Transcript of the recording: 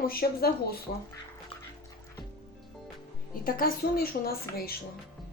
Щоб загусло. І така суміш у нас вийшла.